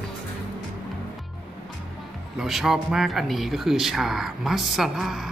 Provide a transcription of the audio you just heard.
เราชอบมากอันนี้ก็คือชามัสซาลา